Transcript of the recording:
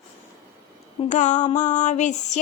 గామావిశ్య.